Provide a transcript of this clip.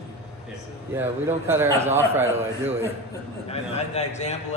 Yeah, we don't cut ours off right away, do we? That example.